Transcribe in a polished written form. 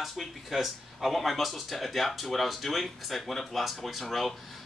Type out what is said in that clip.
Last week because I want my muscles to adapt to what I was doing because I went up the last couple weeks in a row.